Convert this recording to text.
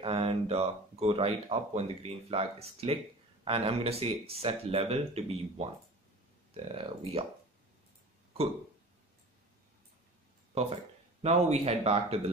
And go right up when the green flag is clicked, and I'm going to say set level to be 1. There we are. Cool. Perfect. Now we head back to the